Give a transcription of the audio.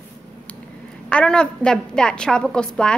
I don't know if that Tropical Splash